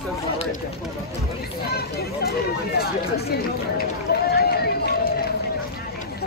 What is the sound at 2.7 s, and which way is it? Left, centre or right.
Speech, left.